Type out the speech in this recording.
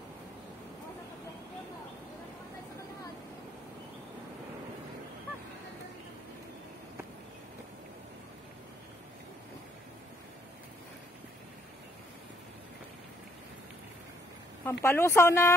Pampalusaw na.